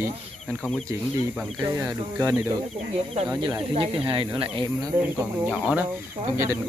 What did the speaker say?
Nên không có chuyển đi bằng cái đường kênh này được. Đó, với lại thứ nhất, thứ hai nữa là em nó cũng còn nhỏ đó, trong gia đình.